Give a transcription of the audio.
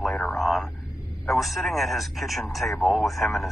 Later on, I was sitting at his kitchen table with him and his